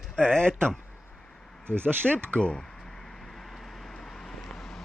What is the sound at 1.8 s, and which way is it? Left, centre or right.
Speech, right.